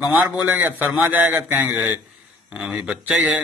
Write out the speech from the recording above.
गंवार बोलेंगे, अब शर्मा जाएगा तो कहेंगे भाई बच्चा ही है।